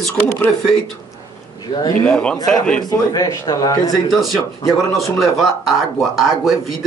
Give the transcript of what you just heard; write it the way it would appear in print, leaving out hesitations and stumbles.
Como prefeito. E levando serviço. Foi. Festa lá, Quer dizer, então assim, ó, e agora nós vamos levar água. Água é vida.